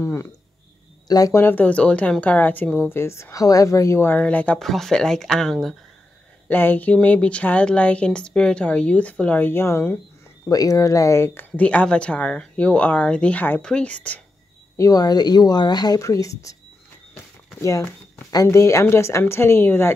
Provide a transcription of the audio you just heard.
Like one of those old-time karate movies. However, you are like a prophet like Aang. Like you may be childlike in spirit or youthful or young, but you're like the avatar. You are the high priest. You are a high priest. Yeah. And I'm telling you that.